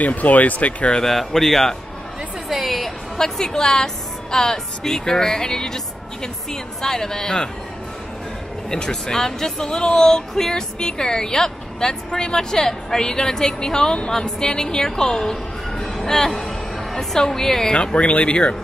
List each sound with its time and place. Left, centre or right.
0.0 s speech: left
1.0 s speech: centre
2.5 s music: centre
3.3 s speech: centre
8.6 s speech: centre
15.8 s music: centre
17.7 s speech: left